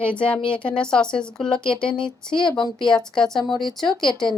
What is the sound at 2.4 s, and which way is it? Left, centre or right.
Speech, left.